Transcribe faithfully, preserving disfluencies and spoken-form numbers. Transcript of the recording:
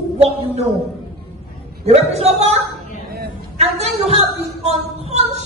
What you know. You with me so far? Yeah. And then you have the unconscious.